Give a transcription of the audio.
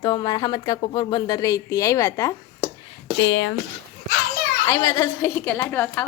તો અમારા હામદ કાકો પોરબંદર રહી હતી, આવ્યા હતા. તે આવ્યા હતા તો એ કે લાડવા ખાવા.